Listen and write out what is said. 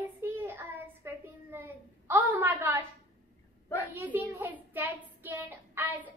Is he scraping the... Oh my gosh! They're using his dead skin as